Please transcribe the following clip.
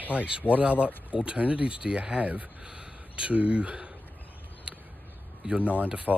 Place? What other alternatives do you have to your 9 to 5?